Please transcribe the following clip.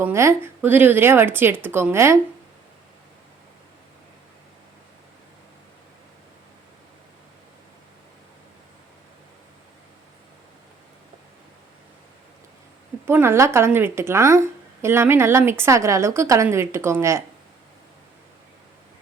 உதிரி உதிரியாக வடித்து எடுத்துக்கோங்க. இப்போது நல்லா கலந்து விட்டுக்கலாம். எல்லாமே நல்லா மிக்ஸ் ஆகிற அளவுக்கு கலந்து விட்டுக்கோங்க.